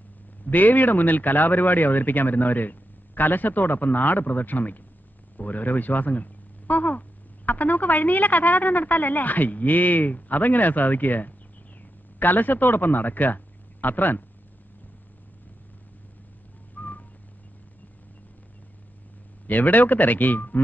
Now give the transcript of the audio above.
ദേവിയുടെ മുന്നിൽ കലാപരിപാടി അവതരിപ്പിക്കാൻ വരുന്നവര് കലശത്തോടൊപ്പം നാട് പ്രദക്ഷിണം വയ്ക്കും. ഓരോരോ വിശ്വാസങ്ങൾ. ഓഹോ, അപ്പൊ നമുക്ക് വഴിനീള കഥാകഥനം നടത്താലോ അല്ലേ? അയ്യേ, അതെങ്ങനെയാ സാധിക്കുക? കലശത്തോടൊപ്പം നടക്കുക അത്ര. എവിടെയൊക്കെ തിരക്കി.